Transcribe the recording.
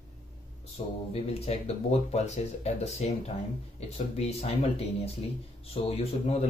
So we will check the both pulses at the same time. It should be simultaneously. So you should know the